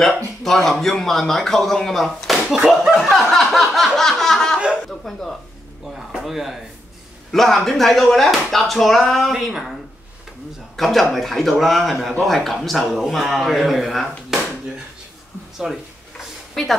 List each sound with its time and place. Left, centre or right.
0.0 s speech: centre
3.3 s a sound: centre
4.6 s chuckle: centre
5.0 s speech: centre
5.9 s a sound: centre
7.2 s speech: centre
10.8 s speech: centre
15.5 s speech: centre